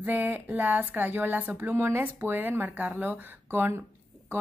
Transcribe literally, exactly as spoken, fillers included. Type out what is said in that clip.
De las crayolas o plumones pueden marcarlo con, con